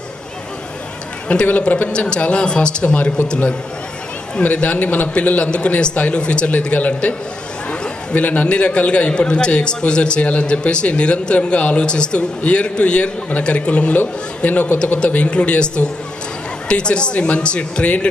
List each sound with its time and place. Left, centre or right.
1.3 s a man's voice: left
1.6 s a man's voice: left
1.9 s a man's voice: left